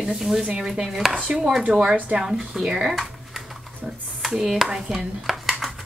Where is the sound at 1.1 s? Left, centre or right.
Centre.